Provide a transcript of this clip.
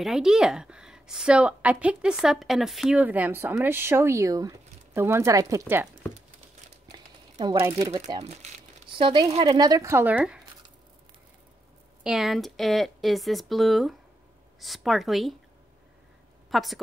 Idea. So I picked this up and a few of them. So I'm going to show you the ones that I picked up and what I did with them. So they had another color, and it is this blue sparkly popsicle.